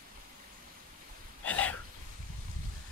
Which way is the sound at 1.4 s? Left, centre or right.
Centre.